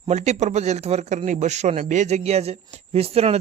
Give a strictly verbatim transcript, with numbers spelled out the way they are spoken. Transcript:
Multipurpose health વર્કરની બસો ને બે જગ્યા છે. વિસ્તરણ.